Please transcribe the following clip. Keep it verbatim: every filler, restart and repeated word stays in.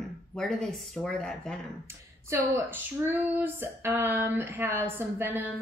Where do they store that venom? So shrews um, have some venom.